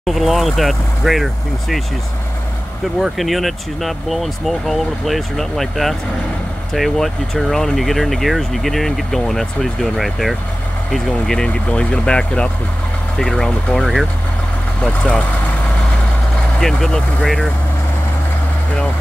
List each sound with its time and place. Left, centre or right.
0.0 s speech: centre
3.0 s speech: centre
13.7 s speech: centre
14.8 s speech: centre
16.5 s speech: centre